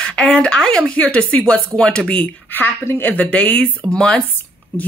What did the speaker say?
And I am here to see what's going to be happening in the days, months,